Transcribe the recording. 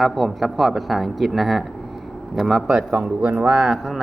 ครับผม support ภาษาอังกฤษนะฮะ เดี๋ยวมาเปิดกล่องดูกันว่าข้างใน